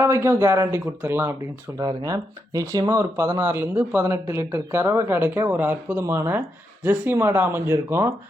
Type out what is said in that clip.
கறவைக்கும் guarantee கொடுத்துடலாம் அப்படின்னு சொல்கிறாருங்க. நிச்சயமாக ஒரு 16லேருந்து 18 லிட்டர் கறவை கிடைக்க ஒரு அற்புதமான ஜெர்சி மாடு அமைஞ்சிருக்கும்.